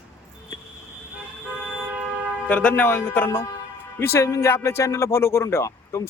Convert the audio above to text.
तर धन्यवाद मित्रांनो. विषय म्हणजे आपल्या चॅनलला फॉलो करून ठेवा. तुमचं.